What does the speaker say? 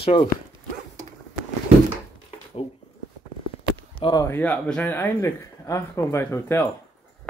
Zo. Oh. Oh ja, we zijn eindelijk aangekomen bij het hotel.